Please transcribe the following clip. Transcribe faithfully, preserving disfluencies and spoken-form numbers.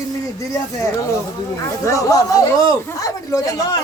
তিন মিনিট দেরি আছে।